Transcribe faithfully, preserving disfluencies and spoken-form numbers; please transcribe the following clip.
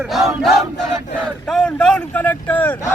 Down down collector.